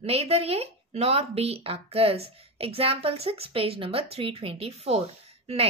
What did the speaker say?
Neither A nor B occurs. Example 6, page number 324. Next.